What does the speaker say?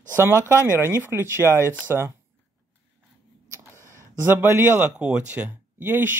Сама камера не включается. Заболела Котя. Я еще.